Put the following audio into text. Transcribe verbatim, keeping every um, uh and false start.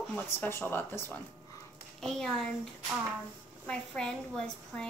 What's special about this one? And um, my friend was playing.